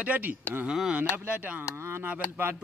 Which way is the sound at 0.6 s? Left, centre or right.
Centre.